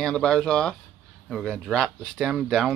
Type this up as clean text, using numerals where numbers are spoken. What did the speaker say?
Handlebars off, and we're going to drop the stem down.